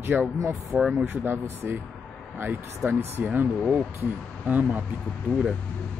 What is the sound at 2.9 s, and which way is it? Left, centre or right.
Speech, right.